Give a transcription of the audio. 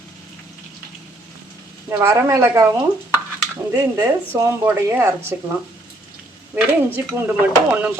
இந்த வரமிளகாவும் வந்து இந்த சோம்போடையே அரைச்சிக்கலாம். வெறும் இஞ்சி பூண்டு மட்டும் ஒன்றும்.